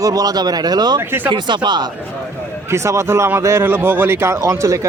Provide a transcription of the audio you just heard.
বলা যাবে না, এটা হলো খিরসাপাত। খিরসাপাত হলো আমাদের হলো ভৌগোলিক অঞ্চলে।